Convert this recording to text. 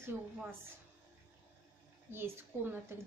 Если у вас есть комната,